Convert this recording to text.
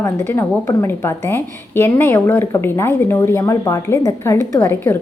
வந்துட்டு நான் ஓப்பன் பண்ணி பார்த்தேன். எண்ணெய் எவ்வளோ இருக்குது அப்படின்னா, இது 100 ml பாட்டில், இந்த கழுத்து வரைக்கும் இருக்குது.